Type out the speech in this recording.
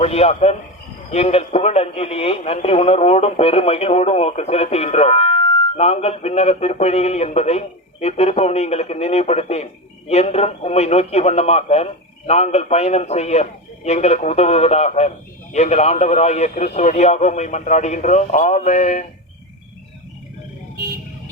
வழியாக எங்கள் புகழ் அஞ்சலியை நன்றி உணர்வோடும் பெரும் மகிழ்வோடும் உமக்கு செலுத்துகின்றோம். நாங்கள் விண்ணக திருப்பணிகள் என்பதை இத்திருப்பவனி எங்களுக்கு நினைவுபடுத்தி என்றும் உம்மை நோக்கிய வண்ணமாக நாங்கள் பயணம் செய்ய எங்களுக்கு உதவுவதாக. எங்கள் ஆண்டவராகிய கிறிஸ்து வழியாக உம்மை மன்றாடுகின்றோம். ஆமென்.